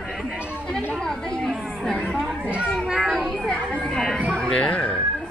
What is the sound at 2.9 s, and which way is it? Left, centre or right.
Children playing, centre.